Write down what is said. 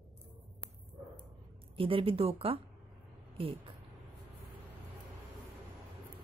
इधर भी 2 का 1।